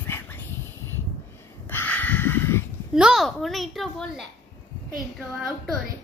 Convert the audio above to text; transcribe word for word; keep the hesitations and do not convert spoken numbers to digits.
No, ஒன்றும் intro போடல. Intro outdoor.